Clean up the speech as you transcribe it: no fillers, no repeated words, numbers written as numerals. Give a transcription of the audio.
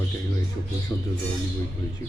এইসব সন্তোষ দরদি বই পড়েছি।